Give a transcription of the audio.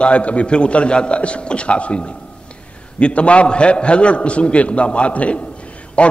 है, कभी फिर उतर जाता है, इससे कुछ हासिल नहीं। ये तमाम है हैज़र्ड किस्म के इकदाम हैं। और।